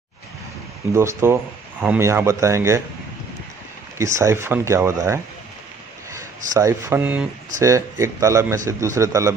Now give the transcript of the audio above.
दोस्तों, हम यहाँ बताएंगे कि साइफन क्या होता है। साइफन से एक तालाब में से दूसरे तालाब।